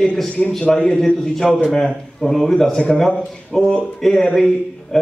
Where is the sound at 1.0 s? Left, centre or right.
Centre.